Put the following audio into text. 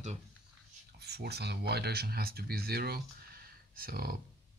The force on the y direction has to be 0. So